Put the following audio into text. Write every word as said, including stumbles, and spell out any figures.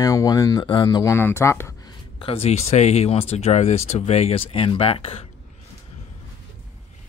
And one in the, and the one on top, 'cause he say he wants to drive this to Vegas and back.